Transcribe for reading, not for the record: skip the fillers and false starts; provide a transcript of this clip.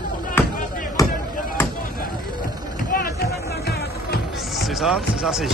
Se sa, se sa, se.